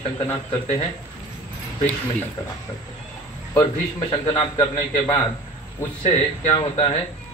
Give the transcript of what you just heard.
शंखनाद करते हैं? भीष्म शंखनाद करते हैं। और भीष्म शंखनाद करने के बाद उससे क्या होता है?